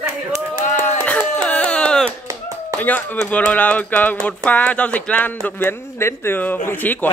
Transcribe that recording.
Anh ạ, vừa rồi là một pha giao dịch lan đột biến đến từ vị trí của.